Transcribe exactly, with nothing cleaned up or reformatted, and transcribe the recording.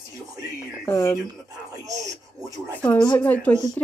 Um, so I hope you guys enjoyed the video.